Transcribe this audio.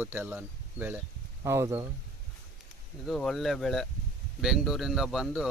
ಎಲ್ಲ ಬೆಳೆ. ಹೌದು, ಇದು ಒಳ್ಳೆ ಬೆಳೆ. ಬೆಂಗಳೂರಿಂದ ಬಂದು.